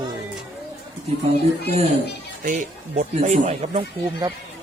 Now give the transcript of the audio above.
ที่ฟาวล์เตอร์ เตะบทไปหน่อยครับน้องภูมิครับ